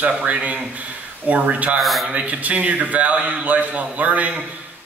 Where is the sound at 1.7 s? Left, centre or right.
Centre.